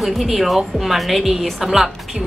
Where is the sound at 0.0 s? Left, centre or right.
Centre.